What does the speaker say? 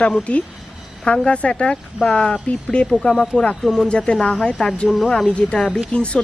মোটামুটি fungus attack বা পিঁপড়ে পোকামাকড় আক্রমণ যাতে না হয় তার জন্য আমি যেটা বেকিং সোডা।